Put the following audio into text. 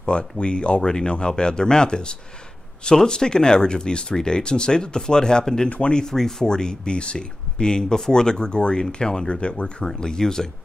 But we already know how bad their math is. So let's take an average of these three dates and say that the flood happened in 2340 BC, being before the Gregorian calendar that we're currently using.